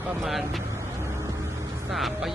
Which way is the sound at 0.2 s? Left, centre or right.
Centre.